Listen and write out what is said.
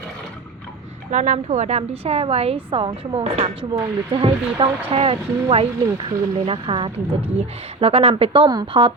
เรานำถั่วดำที่แช่ไว้ 2 ชั่วโมง 3 ชั่วโมง หรือจะให้ดีต้องแช่ทิ้งไว้ 1 คืนเลยนะคะ ถึงจะดี แล้วก็นำไปต้มพอ